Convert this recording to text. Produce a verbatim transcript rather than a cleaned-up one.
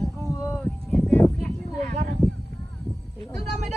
Từ đâu mày.